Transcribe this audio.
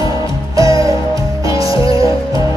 Hey, he said.